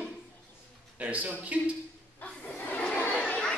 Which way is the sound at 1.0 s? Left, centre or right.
Right.